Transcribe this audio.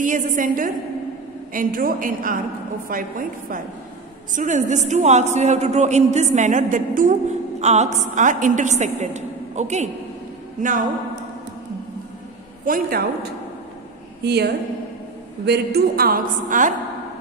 C as a center and draw an arc of 5.5. Students, these two arcs you have to draw in this manner. The two arcs are intersected. Okay. Now point out here where two arcs are